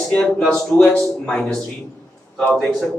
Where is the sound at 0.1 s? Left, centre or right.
Centre.